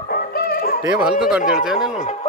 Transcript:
टेम हल्का कर देना चाहिए ना।